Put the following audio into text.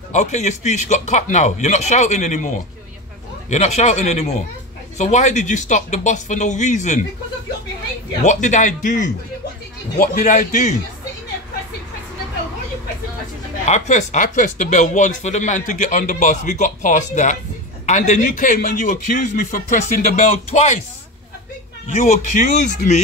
Okay, your speech got cut now. You're not shouting anymore. You're not shouting anymore. So why did you stop the bus for no reason? Because of your behaviour. What did I do? What did I do? You're sitting there pressing the bell. Why are you pressing the bell? I pressed the bell once for the man to get on the bus. We got past that. And then you came and you accused me for pressing the bell twice. You accused me.